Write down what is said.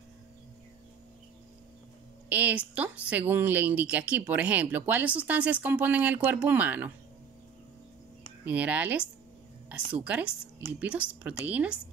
Esto, según le indique aquí, por ejemplo, ¿cuáles sustancias componen el cuerpo humano? Minerales, azúcares, lípidos, proteínas.